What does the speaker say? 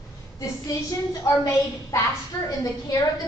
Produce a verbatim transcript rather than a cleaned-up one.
Decisions are made faster in the care of the